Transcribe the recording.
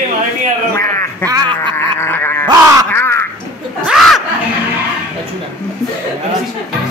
Madre mía.